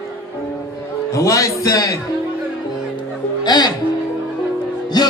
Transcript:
Why say? Hey. Yo.